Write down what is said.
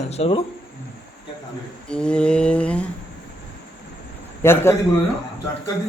Sir કરું એ યાદ કર. ઝટકાથી બોલો છો, ઝટકાથી.